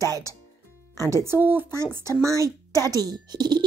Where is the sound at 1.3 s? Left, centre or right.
Right.